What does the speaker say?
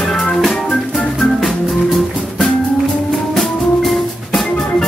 (no speech)